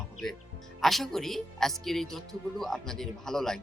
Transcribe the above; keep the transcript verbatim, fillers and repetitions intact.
হবে। আশা করি আজকের এই তথ্যগুলো আপনাদের ভালো লাগবে।